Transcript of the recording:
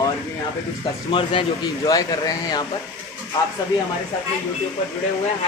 और ये यहाँ पे कुछ कस्टमर्स हैं जो कि इंजॉय कर रहे हैं यहाँ पर। आप सभी हमारे साथ में यूट्यूब पर जुड़े हुए हैं।